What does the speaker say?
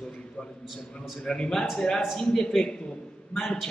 Los rituales, mis hermanos. El animal será sin defecto, mancha.